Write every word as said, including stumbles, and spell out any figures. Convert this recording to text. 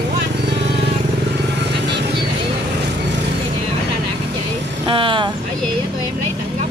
Của anh anh em với lại ở Đà Lạt cái chị. À. Bởi vì tụi em lấy tận gốc.